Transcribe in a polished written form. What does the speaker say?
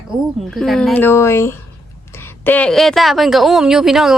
อุ้มคือกันได้ โดย แต่เอต้าเพิ่นก็อุ้มอยู่พี่น้อง.